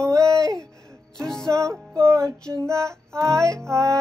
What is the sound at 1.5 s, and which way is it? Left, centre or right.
Music, right.